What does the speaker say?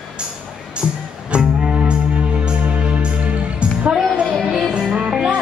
खड़े हो जाइए प्लीज।